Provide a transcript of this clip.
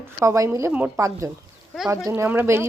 সবাই মিলে মোট পাঁচজনে আমরা বেরিয়ে।